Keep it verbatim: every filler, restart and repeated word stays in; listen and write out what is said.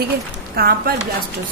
ठीक है, कहाँ पर? ब्लास्टोसिस्ट।